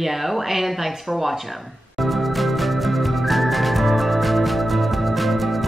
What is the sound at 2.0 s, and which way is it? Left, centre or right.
Music, centre.